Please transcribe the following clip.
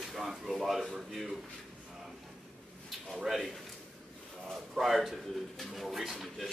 Gone through a lot of review already prior to the more recent edition.